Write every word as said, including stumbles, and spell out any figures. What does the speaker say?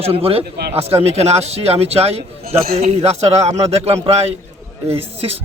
করে আজকে আমি এখানে আসছি। আমি চাই যাতে এই রাস্তাটা আমরা দেখলাম প্রায় এই সিক্স।